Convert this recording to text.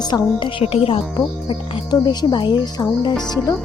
সাউন্ডটা সেটাই রাখবো, বাট এত বেশি বাইরের সাউন্ড আসছিল।